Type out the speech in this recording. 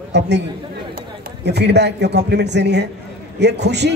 अपनी ये फीडबैक, ये कॉम्प्लीमेंट्स देनी है। ये खुशी।